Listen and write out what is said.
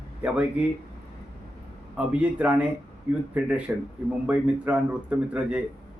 त्यापैकी Abhijit Rane youth federation ही मुंबई मित्र आणि वृत्तमित्र जे.